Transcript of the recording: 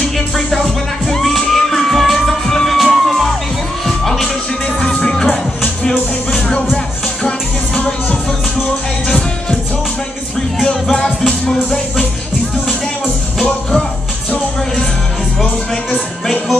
Shooting free throws when I could be hitting 3 pointers. I'm slipping drunk with my niggas. Only mission is to spit crack. Feel papers, real rap. Chronic inspiration for the school ages. The tune makers breathe good vibes through smooth vapors. These dudes gamers, Lord Croft, Tomb Raiders. These moves makers make moves.